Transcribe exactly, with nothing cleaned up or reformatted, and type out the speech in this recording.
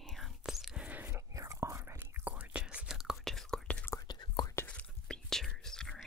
Enhance your already gorgeous, gorgeous, gorgeous, gorgeous, gorgeous features, alright?